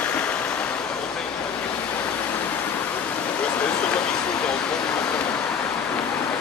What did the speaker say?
Wo ist das schon ein bisschen?